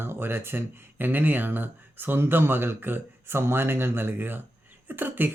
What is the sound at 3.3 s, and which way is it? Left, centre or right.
Speech, right.